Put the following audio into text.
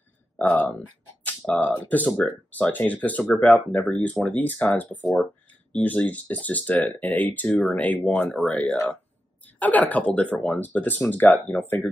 The pistol grip. So I changed the pistol grip out. Never used one of these kinds before. Usually it's just an A2 or an A1 or a, I've got a couple different ones, but this one's got, you know, finger